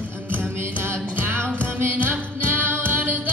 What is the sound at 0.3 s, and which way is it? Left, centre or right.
Music, right.